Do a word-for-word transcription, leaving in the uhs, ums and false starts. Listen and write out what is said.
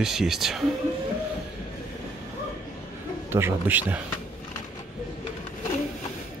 Здесь есть. Тоже обычная.